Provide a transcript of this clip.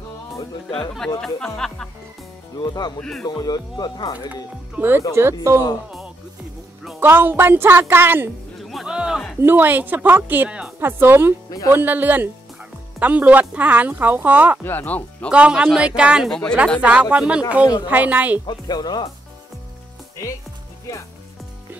เหมือเจอตรง กองบัญชาการ หน่วยเฉพาะกิจผสมพลเรือน ตำรวจทหารเขาค้อ กองอำนวยการรักษาความมั่นคงภายใน